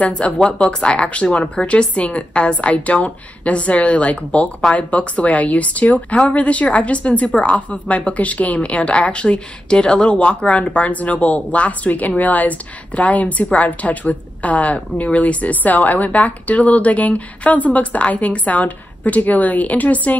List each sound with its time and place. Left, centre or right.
0.0 s speech: left